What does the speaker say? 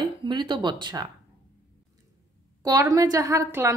মৃতবৎসা। কর্মে যাহার ক্লান্তি।